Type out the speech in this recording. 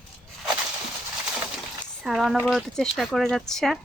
Sir অনবরত চেষ্টা করে যাচ্ছে।